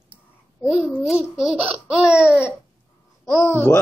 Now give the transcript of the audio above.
What?